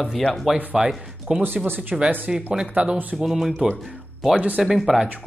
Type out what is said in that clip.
Via Wi-Fi, como se você tivesse conectado a um segundo monitor. Pode ser bem prático.